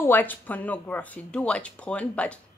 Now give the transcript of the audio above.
Watch pornography, do watch porn, but